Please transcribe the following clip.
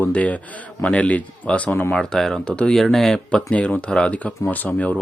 ಒಂದೇ ಮನೆಯಲ್ಲಿ ವಾಸವನ್ನು ಮಾಡ್ತಾ ಇರುವಂಥದ್ದು. ಎರಡನೇ ಪತ್ನಿಯಾಗಿರುವಂಥ ರಾಧಿಕಾ ಕುಮಾರಸ್ವಾಮಿ ಅವರು.